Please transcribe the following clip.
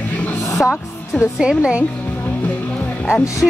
Socks to the same length and shoes.